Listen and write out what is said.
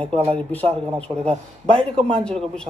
कुरालाई विश्वास गर्न छोडेर बाहिरको मान्छेहरूको विश्वास।